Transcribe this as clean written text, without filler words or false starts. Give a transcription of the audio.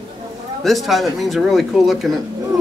This time it means a really cool looking